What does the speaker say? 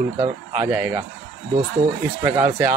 खुलकर आ जाएगा। दोस्तों, इस प्रकार से आप।